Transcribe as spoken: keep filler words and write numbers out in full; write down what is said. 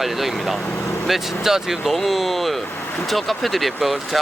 갈 예정입니다. 근데 진짜 지금 너무 근처 카페들이 예뻐요. 그래서 제가